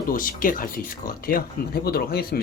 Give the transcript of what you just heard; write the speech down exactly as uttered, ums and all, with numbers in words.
또 쉽게 갈 수 있을 것 같아요. 한번 해보도록 하겠습니다.